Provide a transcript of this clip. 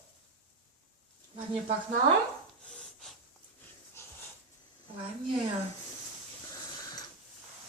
Ładnie pachną? Ładnie.